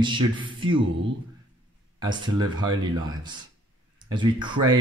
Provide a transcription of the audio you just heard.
Should fuel us to live holy lives. As we crave